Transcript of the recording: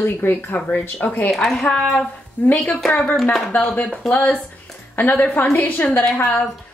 Really great coverage. Okay, I have Makeup Forever Matte Velvet Plus, another foundation that I have.